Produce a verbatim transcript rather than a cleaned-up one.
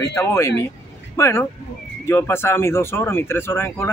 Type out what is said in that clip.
Revista Bohemia. Bueno, yo pasaba mis dos horas, mis tres horas en cola.